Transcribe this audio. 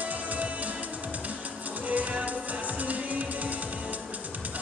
Forever fascinating.